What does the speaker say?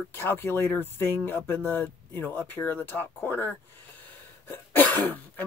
Calculator thing up in the, you know, up here in the top corner. I